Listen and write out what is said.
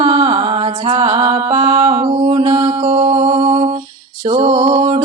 माझा पाहू नको. सोडू.